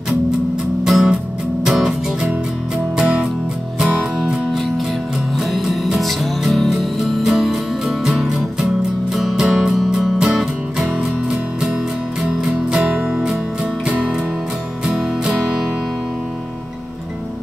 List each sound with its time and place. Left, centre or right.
0.8 s music: centre
3.0 s music: centre
5.7 s music: centre
13.8 s music: centre